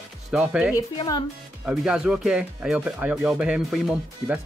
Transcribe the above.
Stop it. Behave for your mum. I hope you guys are okay. I hope you're behaving for your mum. Your best.